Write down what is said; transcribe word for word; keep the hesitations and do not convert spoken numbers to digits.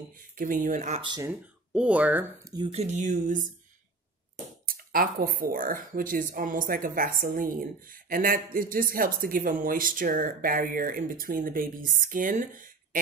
Giving you an option. Or you could use Aquaphor, which is almost like a Vaseline, and that it just helps to give a moisture barrier in between the baby's skin.